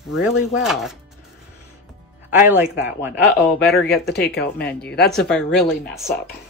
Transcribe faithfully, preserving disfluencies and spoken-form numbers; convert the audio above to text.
Really well. I like that one. Uh-oh, better get the takeout menu. That's if I really mess up.